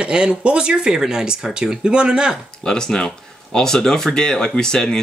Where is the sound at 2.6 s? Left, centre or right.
Centre.